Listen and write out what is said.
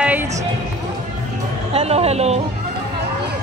Hello hello.